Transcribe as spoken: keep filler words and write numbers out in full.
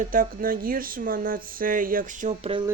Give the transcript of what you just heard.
Так на Гіршмана, це якщо прили.